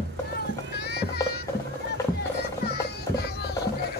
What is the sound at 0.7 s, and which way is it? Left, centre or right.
Music, left.